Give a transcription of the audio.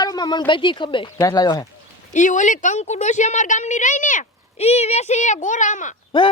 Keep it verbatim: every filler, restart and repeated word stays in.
મને બધી ખબર. ક્યાં લાવ્યો હે? ઈ ઓલી કંકુ ડોશી અમાર ગામની રહી ને, ઈ વેસે એ ગોરામાં. હે?